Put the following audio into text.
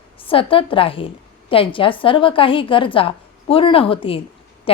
सतत राहील. त्यांच्या सर्व काही गरजा पूर्ण होतील.